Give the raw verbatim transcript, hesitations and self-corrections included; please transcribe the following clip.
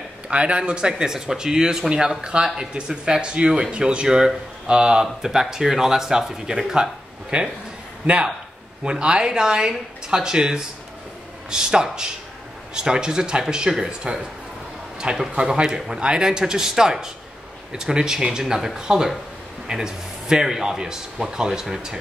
Iodine looks like this. It's what you use when you have a cut. It disinfects you. It kills your uh, the bacteria and all that stuff if you get a cut. Okay? Now, when iodine touches starch, starch is a type of sugar. It's a type of carbohydrate. When iodine touches starch, it's gonna change another color. And it's very obvious what color it's gonna